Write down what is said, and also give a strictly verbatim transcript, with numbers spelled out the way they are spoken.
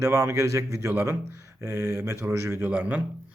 Devamı gelecek videoların, e, meteoroloji videolarının.